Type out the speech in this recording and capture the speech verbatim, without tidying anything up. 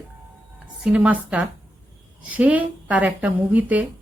Cinema star, সে তার একটা মুভিতে।